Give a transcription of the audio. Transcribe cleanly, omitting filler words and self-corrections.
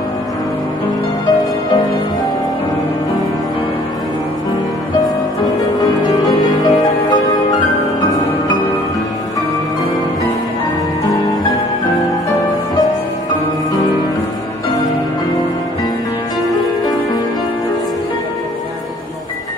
(no speech)